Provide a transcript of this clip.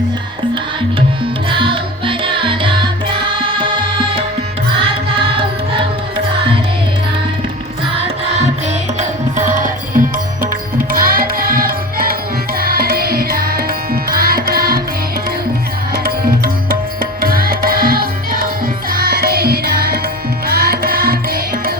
साठी लावू पणाला प्राण. आता उठवू सारे रान, आता पेटवू सारे रान. आता उठवू सारे रान, आता पेटवू सारे रान. आता उठवू सारे रान, आता पेटवू.